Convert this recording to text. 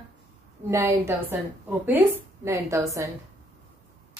9000, ₹9000.